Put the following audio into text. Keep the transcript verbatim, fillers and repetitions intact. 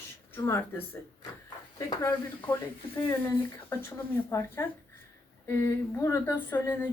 Cumartesi. Tekrar bir kolektife yönelik açılım yaparken e, burada söylenecek.